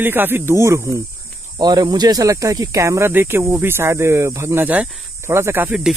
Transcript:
काफ़ी दूर हूँ और मुझे ऐसा लगता है कि कैमरा देख के वो भी शायद भग ना जाए, थोड़ा सा काफ़ी।